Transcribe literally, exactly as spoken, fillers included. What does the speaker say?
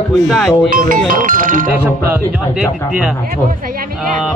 Buổi sáng thì người lúc mà những sắp tới nhóm tế thì tia.